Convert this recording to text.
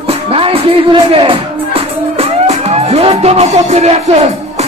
Nineties レゲエずっと残ってるやつ。